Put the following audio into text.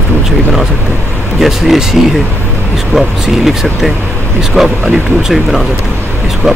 Tool से भी बना सकते हैं। जैसे ये सी है, इसको आप सी लिख सकते हैं, इसको आप अलिफ टूल से भी बना सकते हैं, इसको आप।